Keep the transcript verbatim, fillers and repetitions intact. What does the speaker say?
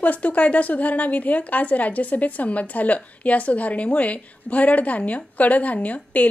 वस्तू कायदा सुधारणा विधेयक आज राज्यसभेत संमत झालं. या सुधारणेमुळे भरडधान्य, कडधान्य, तेल.